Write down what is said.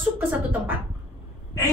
Ke satu tempat.